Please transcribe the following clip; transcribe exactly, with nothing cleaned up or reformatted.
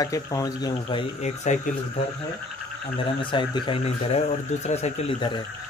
आके पहुंच गया हूँ भाई। एक साइकिल उधर है, अंधेरा में शायद दिखाई नहीं दे रहा है, और दूसरा साइकिल इधर है।